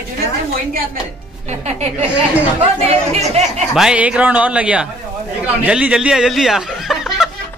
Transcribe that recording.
भाई एक राउंड और लग गया, जल्दी जल्दी आ, जल्दी आ।